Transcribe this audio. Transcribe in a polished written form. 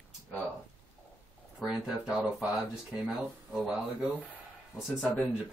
Grand Theft Auto 5 just came out a while ago. Well, since I've been in Japan,